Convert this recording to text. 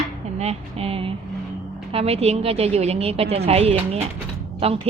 เห็นไหมเออ ถ้าไม่ทิ้งก็จะอยู่อย่างนี้ก็จะใช้อยู่อย่างเงี้ยต้องทิ้ง